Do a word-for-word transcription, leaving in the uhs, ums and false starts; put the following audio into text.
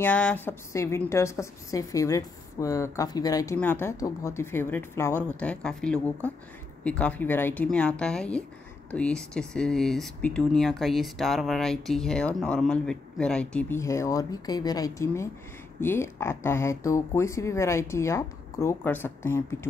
सबसे विंटर्स का सबसे फेवरेट काफ़ी वैरायटी में आता है, तो बहुत ही फेवरेट फ्लावर होता है काफ़ी लोगों का, ये काफ़ी वैरायटी में आता है ये। तो इस जैसे इस पिटूनिया का ये स्टार वैरायटी है और नॉर्मल वैरायटी भी है और भी कई वैरायटी में ये आता है। तो कोई सी भी वैरायटी आप ग्रो कर सकते हैं पिटूनिया।